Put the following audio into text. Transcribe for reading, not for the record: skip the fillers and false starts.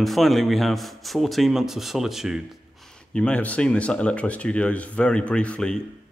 And finally, we have 14 Months of Solitude. You may have seen this at Electrostudios very briefly.